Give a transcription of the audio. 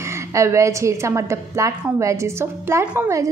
Wedge heel, some are the platform wedges. So platform wedges.